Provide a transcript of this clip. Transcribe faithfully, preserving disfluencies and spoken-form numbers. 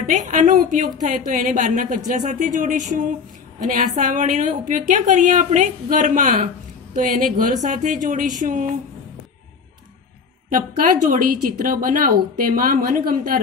માટે આનો ઉપયોગ થાય, તો એને બહારના કચરા સાથે જોડીશું. અને આ સાવરણીનો ઉપયોગ ક્યાં કરીએ આપણે? ઘરમાં, તો એને ઘર સાથે જોડીશું. ટપકા જોડી ચિત્ર બનાવો. તેમાં મનગમતા.